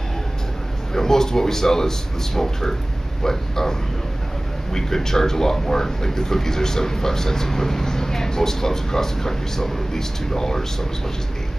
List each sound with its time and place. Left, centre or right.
0.9 s a man's voice: centre
4.7 s a man's voice: centre